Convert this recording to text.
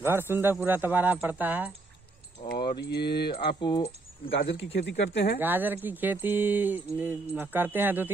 घर सुंदरपुरा तबारा पड़ता है। और ये आप गाजर की खेती करते हैं? गाजर की खेती करते हैं। 2-3।